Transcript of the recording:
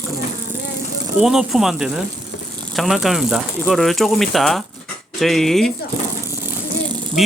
On off만 되는 장난감입니다. 이거를 조금 이따 저희.